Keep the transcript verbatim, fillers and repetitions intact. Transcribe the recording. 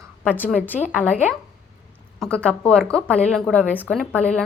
పచ్చిమిర్చి, అలాగే ఒక కప్పు వరకు పల్లీలను కూడా వేసుకొని పల్లీలను.